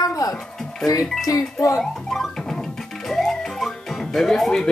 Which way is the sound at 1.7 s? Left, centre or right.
Centre.